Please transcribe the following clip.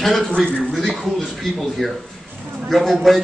10 to 3, be really cool. There's people here. You have a way.